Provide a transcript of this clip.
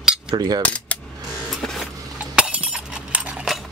Pretty heavy.